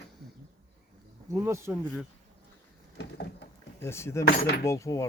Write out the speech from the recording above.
Bunu nasıl söndürüyoruz? Eskiden bizde bolfo vardı.